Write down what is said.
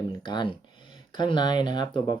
เหมือนกัน ข้างในนะครับตัว